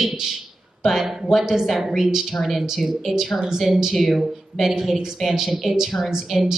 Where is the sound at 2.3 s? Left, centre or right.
Centre.